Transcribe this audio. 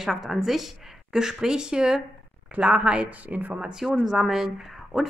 An sich, Gespräche, Klarheit, Informationen sammeln und